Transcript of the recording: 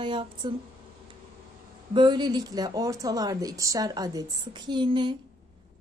Yaptım. Böylelikle ortalarda ikişer adet sık iğne.